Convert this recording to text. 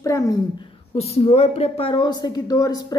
Para mim. O Senhor preparou seguidores para